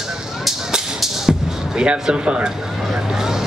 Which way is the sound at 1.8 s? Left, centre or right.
Right.